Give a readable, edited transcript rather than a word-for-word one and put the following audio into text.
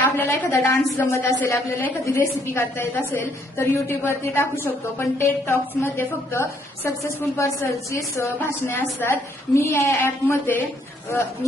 आपल्याला एखादा डान्स जमत असेल, आपल्याला एखादी रेसिपी करता येत असेल तर युट्यूबवरती टाकू शकतो, पण टेड टॉक्समध्ये फक्त सक्सेसफुल पर्सनची भाषणे असतात. मी या ॲपमध्ये.